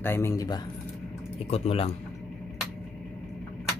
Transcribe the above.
Timing, di ba? Ikot mo lang.